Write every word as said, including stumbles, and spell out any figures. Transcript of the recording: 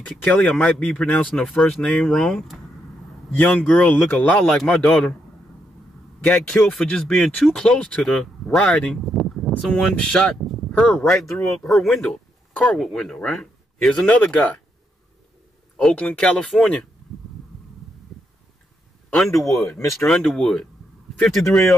Kelly, I might be pronouncing her first name wrong. Young girl, look a lot like my daughter. Got killed for just being too close to the rioting. Someone shot her right through her window, car window, right? Here's another guy. Oakland, California. Underwood, Mister Underwood. fifty-three